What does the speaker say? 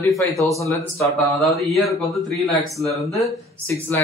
25,000ல இருந்து ஸ்டார்ட் ஆகும். அதாவது இயருக்கு வந்து 3 லேக்ஸ்ல இருந்து 6 லேக்ஸ்.